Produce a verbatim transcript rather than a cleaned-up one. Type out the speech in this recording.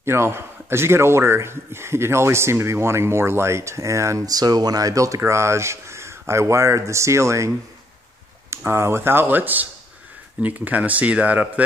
You know, as you get older, you always seem to be wanting more light. And so when I built the garage, I wired the ceiling uh, with outlets, and you can kind of see that up there.